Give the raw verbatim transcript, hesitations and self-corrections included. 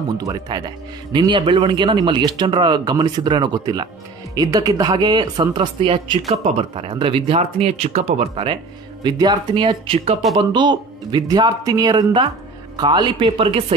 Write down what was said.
ಮುಂದುವರಿತಾ ಇದೆ. ನಿನ್ನೆಯ ಬೆಳವಣಿಗೆನ ನಿಮ್ಮಲ್ಲಿ ಎಷ್ಟು ಜನರ ಗಮನಿಸಿದ್ರೇನೋ ಗೊತ್ತಿಲ್ಲ. ಇದ್ದಕ್ಕಿದ್ದ ಹಾಗೆ ಸಂತ್ರಸ್ತೆಯ ಚಿಕ್ಕಪ್ಪ ಬರ್ತಾರೆ, ಅಂದ್ರೆ ವಿದ್ಯಾರ್ಥಿನಿಯ ಚಿಕ್ಕಪ್ಪ ಬರ್ತಾರೆ. ವಿದ್ಯಾರ್ಥಿನಿಯ ಚಿಕ್ಕಪ್ಪ ಬಂದು ವಿದ್ಯಾರ್ಥಿನಿಯರಿಂದ ಖಾಲಿ ಪೇಪರ್ಗೆ.